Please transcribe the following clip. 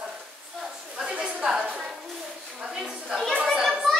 Смотрите сюда. Смотрите сюда. Кто по центру?